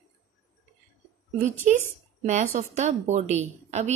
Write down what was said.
Which is mass of the body. अब।